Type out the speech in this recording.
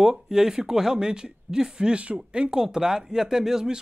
E aí ficou realmente difícil encontrar e até mesmo